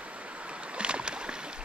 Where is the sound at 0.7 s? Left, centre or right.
Right.